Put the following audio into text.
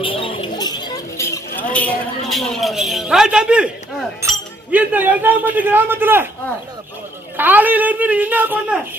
தம்பி, இந்த எண்ணாம்பட்டி கிராமத்துல காலையில இருந்து நீ என்ன பண்ண?